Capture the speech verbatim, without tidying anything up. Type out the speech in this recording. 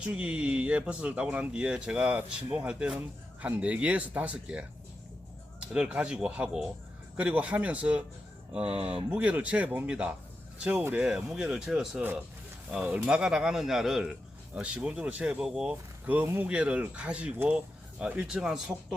주기에 버섯을 따고 난 뒤에 제가 침봉할 때는 한 네 개에서 다섯 개를 가지고 하고, 그리고 하면서 어, 무게를 재 봅니다. 저울에 무게를 재어서 어, 얼마가 나가느냐를 어, 시범적으로 재보고 그 무게를 가지고 어, 일정한 속도.